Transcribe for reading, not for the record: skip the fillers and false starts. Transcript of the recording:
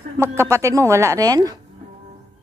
Magkapatid mo, wala rin?